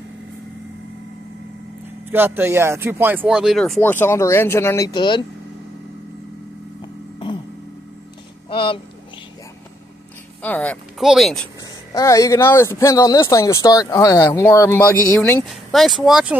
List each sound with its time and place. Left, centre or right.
2.0 s speech: centre
8.5 s a sound: left
10.4 s speech: centre
11.9 s speech: centre